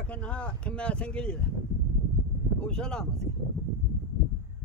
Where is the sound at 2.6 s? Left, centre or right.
Centre.